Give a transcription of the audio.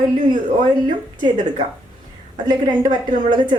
ഓയിലും ചെയ്തെടുക്കാം. അതിലേക്ക് 2 വറ്റൽമുളക്.